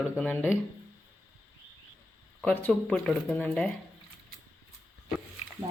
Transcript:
കൊടുക്കുന്നുണ്ട്. കുറച്ച് ഉപ്പ് ഇട്ട് കൊടുക്കുന്നുണ്ട്.